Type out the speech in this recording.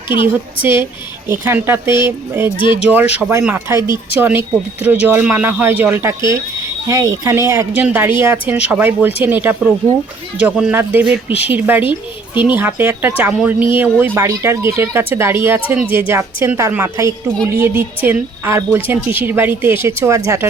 বিক্রি হচ্ছে। এখানটাতে যে জল সবাই মাথায় দিচ্ছে, অনেক পবিত্র জল মানা হয় জলটাকে। হ্যাঁ, এখানে একজন দাঁড়িয়ে আছেন, সবাই বলছেন এটা প্রভু জগন্নাথ দেবের পিসির বাড়ি। তিনি হাতে একটা চামর নিয়ে ওই বাড়িটার গেটের কাছে দাঁড়িয়ে আছেন, যে যাচ্ছেন তার মাথায় একটু বুলিয়ে দিচ্ছেন আর বলছেন পিসির বাড়িতে এসেছো আর ঝাঁটা।